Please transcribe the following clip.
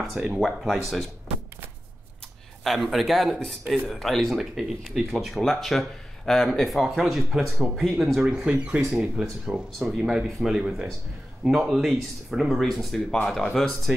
Matter in wet places. And again, this clearly isn't the ecological lecture. If archaeology is political, peatlands are increasingly political. Some of you may be familiar with this, not least for a number of reasons to do with biodiversity.